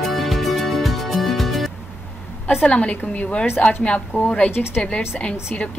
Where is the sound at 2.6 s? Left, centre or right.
Left.